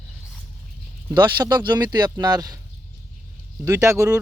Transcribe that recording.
10 শতক জমিতে আপনার দুইটা গরুর।